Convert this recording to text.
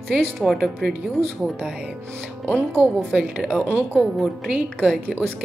Waste water produce होता है उनको वो ट्रीट करके उसके।